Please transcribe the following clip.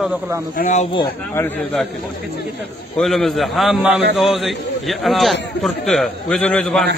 Qilamiz. Ana bu, ana shu yerdagi. Qo'limizda hammamizni hozir ana turibdi. O'zini o'zi band.